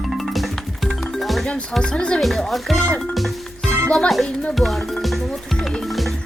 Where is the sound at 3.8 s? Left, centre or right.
Centre.